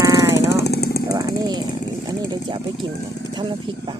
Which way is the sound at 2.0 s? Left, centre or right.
Centre.